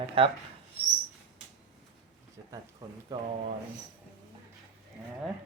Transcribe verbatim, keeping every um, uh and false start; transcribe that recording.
นะครับ จะตัดขนก่อน นะ